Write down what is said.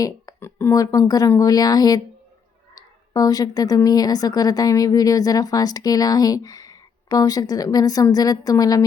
मोरपंख रंगवले आहेत. पाहू शकता तुम्ही, असं करत आहे मी. व्हिडिओ जरा फास्ट केला आहे. पाहू शकता, पण समजेलच तुम्हाला मी.